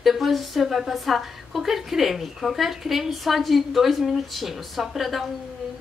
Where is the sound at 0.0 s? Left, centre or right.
Centre.